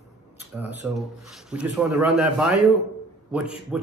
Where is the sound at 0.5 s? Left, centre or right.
Centre.